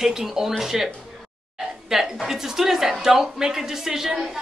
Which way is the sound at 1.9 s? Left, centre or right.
Centre.